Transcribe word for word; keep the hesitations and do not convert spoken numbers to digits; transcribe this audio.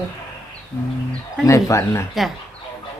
อืมในฝันนะ จ้ะ